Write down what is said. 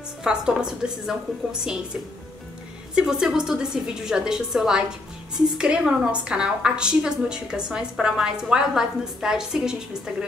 Toma sua decisão com consciência. Se você gostou desse vídeo, já deixa seu like, se inscreva no nosso canal, ative as notificações para mais Wildlife na cidade, siga a gente no Instagram.